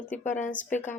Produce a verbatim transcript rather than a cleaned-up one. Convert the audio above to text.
Paranjpe.